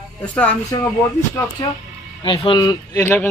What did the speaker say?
यस्तो हामीसँग बहुत स्टक छ। iPhone 11।